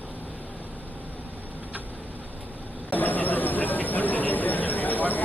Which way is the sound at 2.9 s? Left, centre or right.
Left.